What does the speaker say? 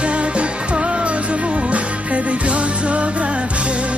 Του κόσμου παιδιών ζωγραφιές.